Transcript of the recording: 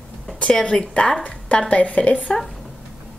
Cherry Tart, tarta de cereza.